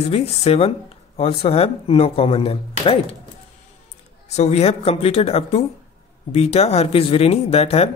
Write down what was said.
HSV7 also have no common name, right? So we have completed up to beta herpes virinae that have